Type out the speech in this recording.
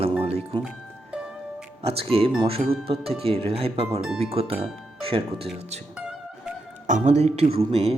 আসসালামু আলাইকুম। আজকে মশার উৎপাত থেকে রেহাই পাবার অভিজ্ঞতা শেয়ার করতে যাচ্ছি। আমাদের একটি রুমে।